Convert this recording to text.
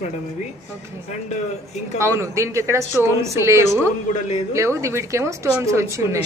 Madam ఇవి. And ఇంకా అవును, దీనికి ఎక్కడ స్టోన్స్ లేవు, స్టోన్ కూడా లేదు. లేవు. వీటికేమో స్టోన్స్ వచ్చి ఉన్నాయి.